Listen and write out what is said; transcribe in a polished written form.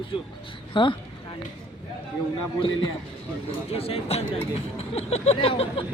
હા. એવું ના બોલે લ્યા.